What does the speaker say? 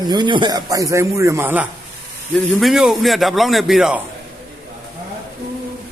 မျိုးညွန့်ရဲ့ပိုင်ဆိုင်မှုတွေမှာလား။ယမင်းမျိုးဦးလေးကဒါဘလောက်နဲ့ပေးတော့။